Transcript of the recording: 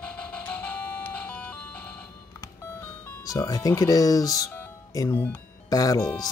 So I think it is in battles.